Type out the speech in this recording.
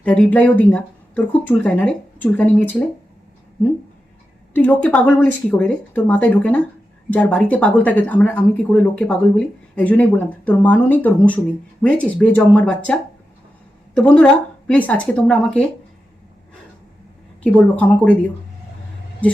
তাই রিপ্লাইও দিই না। তোর খুব চুলকায় না রে, চুলকানি মেয়ে ছেলে। হুম, তুই লোককে পাগল বলিস কী করে রে? তোর মাথায় ঢোকে না? যার বাড়িতে পাগল থাকে, আমি কি করে লোককে পাগল বলি? এই জন্যই বললাম তোর মানও নেই, তোর হুঁশও নেই, বুঝেছিস বেজন্মার বাচ্চা। তো বন্ধুরা প্লিজ আজকে তোমরা আমাকে কি বলবো ক্ষমা করে দিও। যে।